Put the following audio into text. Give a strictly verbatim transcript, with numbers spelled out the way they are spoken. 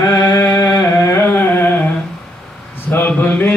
सब।